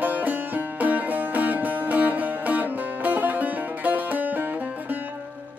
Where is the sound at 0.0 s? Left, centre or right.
Right.